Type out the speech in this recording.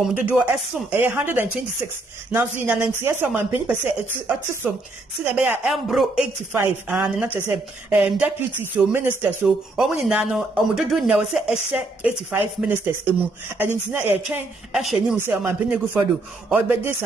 Wɔn dodoɔ ɛsom ɛyɛ 126, nanso yɛnya nanteɛ sɛ ɔmanpanyin pɛ sɛ ɛte so sɛdeɛ ɛbɛyɛ a ɛmboro 85. Ah, ne na kyerɛ sɛ deputies o, ministers o, wɔn nyinaa no wɔn dodoɔ nyinaa wɔ sɛ ɛhyɛ 85 ministers mu. Ɛno nti na yɛtwɛn ɛhwɛ anim sɛ Ɔmanpanyin Akufo-Addo ɔbɛde saa.